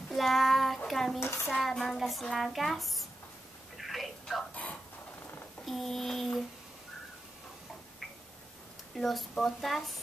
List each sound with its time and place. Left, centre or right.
0.1 s child singing: centre
0.8 s speech: centre
1.2 s child singing: left
1.5 s a child's voice: centre
3.7 s telephone: centre
5.7 s speech: centre
8.9 s speech: centre